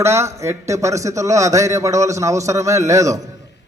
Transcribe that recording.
కూడా ఎట్టి పరిస్థితుల్లో అధైర్యపడవలసిన అవసరమే లేదు.